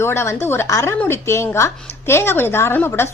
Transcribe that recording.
இதோட வந்து ஒரு அரை முடி தேங்காய் கொஞ்சம் தாராளமாக போட்டால்.